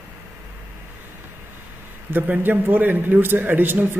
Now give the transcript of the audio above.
The Pentium 4 includes additional